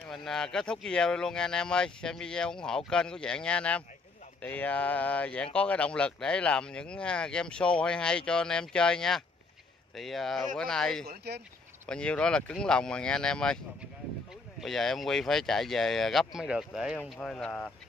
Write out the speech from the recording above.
Mình kết thúc video luôn nha anh em ơi. Xem video ủng hộ kênh của Dạng nha anh em. Thì Dạng có cái động lực để làm những game show hay hay cho anh em chơi nha. Thì bữa nay bao nhiêu đó là cứng lòng mà nghe anh em ơi. Bây giờ em Huy phải chạy về gấp mới được để không thôi là.